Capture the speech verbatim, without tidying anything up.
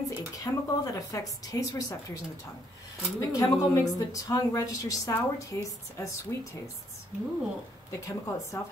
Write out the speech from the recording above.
A chemical that affects taste receptors in the tongue. The chemical makes the tongue register sour tastes as sweet tastes. Ooh. The chemical itself